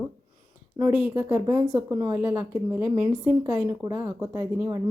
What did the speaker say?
ನೋಡಿ, ಈಗ ಕರ್ಬೇವಿನ ಸೊಪ್ಪನ್ನು ಆಯಿಲಲ್ಲಿ ಹಾಕಿದ ಮೇಲೆ ಮೆಣಸಿನ್ಕಾಯಿನೂ ಕೂಡ ಹಾಕೋತಾ ಇದ್ದೀನಿ.